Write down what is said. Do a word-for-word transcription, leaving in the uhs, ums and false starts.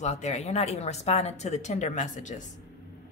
Out there, and you're not even responding to the Tinder messages.